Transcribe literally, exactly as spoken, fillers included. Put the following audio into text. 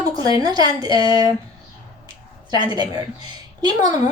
Kabuklarını rend, e, rendelemiyorum. Limonumun